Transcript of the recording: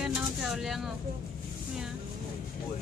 No, 漂亮哦。Yeah.